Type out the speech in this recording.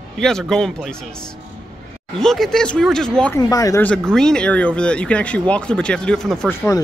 You guys are going places. Look at this. We were just walking by. There's a green area over there that you can actually walk through, but you have to do it from the first floor. And